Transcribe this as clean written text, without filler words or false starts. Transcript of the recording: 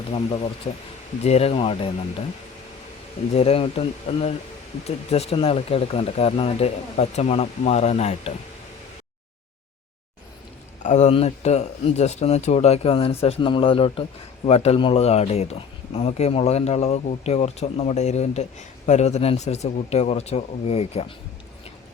നമ്മൾ കുറച്ച് ജീരകം ആഡ് ചെയ്യുന്നുണ്ട്. ജീരകം ഇട്ട് ഒന്ന് ജസ്റ്റ് ഒന്ന് ഇളക്കി എടുക്കുന്നുണ്ട്, കാരണം അതിന്റെ പച്ചമണം മാറാനായിട്ട്. അതൊന്നിട്ട് ജസ്റ്റ് ഒന്ന് ചൂടാക്കി വന്നതിന് ശേഷം നമ്മളതിലോട്ട് വറ്റൽമുളക് ആഡ് ചെയ്തു. നമുക്ക് ഈ മുളകിന്റെ അളവ് കൂട്ടിയോ കുറച്ചോ നമ്മുടെ എരിവിന്റെ പരുവത്തിനനുസരിച്ച് കൂട്ടിയോ കുറച്ചോ ഉപയോഗിക്കാം.